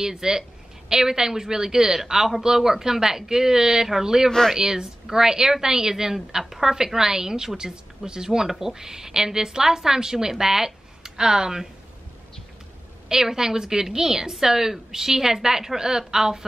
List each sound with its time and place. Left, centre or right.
0.0 s a woman's voice: centre
13.1 s a woman's voice: centre